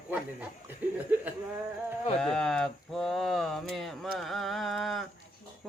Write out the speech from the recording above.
คนนี่ จากพ่อแม่มา